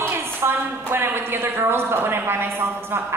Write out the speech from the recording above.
It's fun when I'm with the other girls, but when I'm by myself, it's not.